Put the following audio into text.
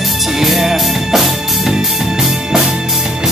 Те.